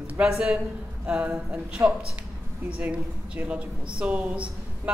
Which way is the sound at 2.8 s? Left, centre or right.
Centre.